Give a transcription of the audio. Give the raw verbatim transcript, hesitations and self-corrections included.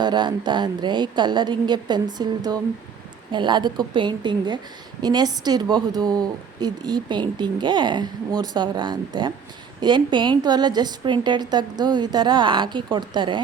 ಸಾವಿರ ಅಂತ ಅಂದರೆ ಈ ಕಲರಿಂಗ್ಗೆ, ಪೆನ್ಸಿಲ್ದು ಎಲ್ಲದಕ್ಕೂ ಪೇಂಟಿಂಗ್ಗೆ ಇನ್ನೆಷ್ಟು ಇರಬಹುದು? ಇದು ಈ ಪೇಂಟಿಂಗ್ಗೆ ಮೂರು ಸಾವಿರ ಅಂತೆ. ಇದೇನು ಪೇಂಟು ಅಲ್ಲ, ಜಸ್ಟ್ ಪ್ರಿಂಟೆಡ್ ತೆಗೆದು ಈ ಥರ ಹಾಕಿ ಕೊಡ್ತಾರೆ.